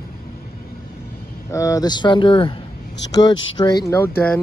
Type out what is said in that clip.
This fender is good, straight, no dent.